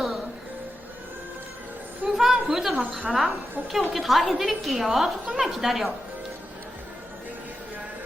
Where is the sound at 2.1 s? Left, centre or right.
Centre.